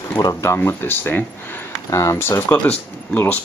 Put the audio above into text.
What I've done with this thing. So I've got this little